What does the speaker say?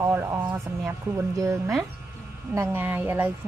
ល្អសម្រាប់ខ្លួនយើងណាហ្នឹងហើយឥឡូវ។